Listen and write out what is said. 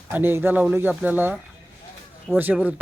आणि एकदा लावलं की आपल्याला वर्षभर.